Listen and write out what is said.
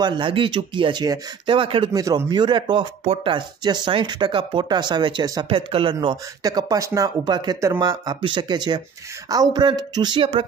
લાગી ચૂક્યા છે તેવા ખેડૂત મિત્રો muriate of potash જે 60% પોટાશ આવે છે સફેદ કલરનો, તે કપાસના ઊભા ખેતરમાં આપી શકે છે. આ ઉપરાંત ચૂસિયા.